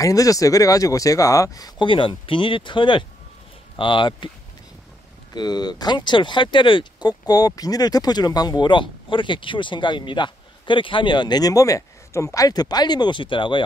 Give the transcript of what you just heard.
많이 늦었어요. 그래가지고 제가 거기는 비닐 터널, 그 강철 활대를 꽂고 비닐을 덮어주는 방법으로 그렇게 키울 생각입니다. 그렇게 하면 내년 봄에 좀 더 빨리 먹을 수 있더라고요.